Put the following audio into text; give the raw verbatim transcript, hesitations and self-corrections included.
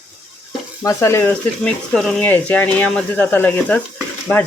मसाले व्यवस्थित मिक्स करून घ्यायचे आणि यामध्येच आता लगेचच भाजी.